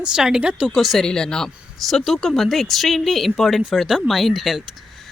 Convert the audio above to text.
ஸ்டாண்டிங்காக தூக்கம் சரியில்லைன்னா, ஸோ தூக்கம் வந்து extremely important for the mind health.